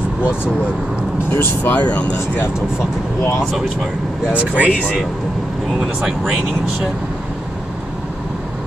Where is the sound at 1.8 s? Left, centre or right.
Left.